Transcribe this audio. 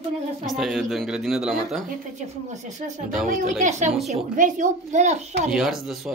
Asta e din grădină de la mata? Uite ce frumos e ăsta. Da, uite, uite așa, uite, vezi, eu de la soare. E ars de soare.